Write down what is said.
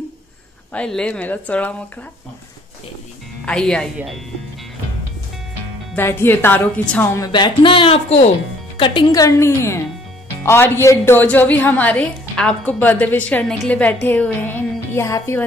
भाई ले मेरा सोना मुखड़ा। आइए आइए आइए, बैठिए तारों की छांव में, बैठना है आपको, कटिंग करनी है। और ये डोजो भी हमारे आपको बर्थडे विश करने के लिए बैठे हुए हैं। ये हैप्पी।